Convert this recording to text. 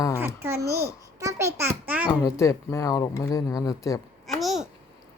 ตัดคนนี้ต้องไปตัดด้าน เอาเดี๋ยวเจ็บไม่เอาหรอกไม่เล่นอย่างนั้นเดี๋ยวเจ็บ อันนี้